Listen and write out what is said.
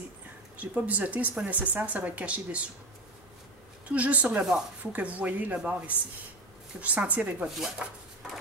J'ai pas biseauté, c'est pas nécessaire, ça va être caché dessous. Tout juste sur le bord. Il faut que vous voyez le bord ici, que vous sentiez avec votre doigt.